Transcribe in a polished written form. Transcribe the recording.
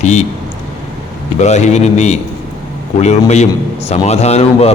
തീ ഇബ്രാഹിമിന് നീ കുളിർമയും സമാധാനവും.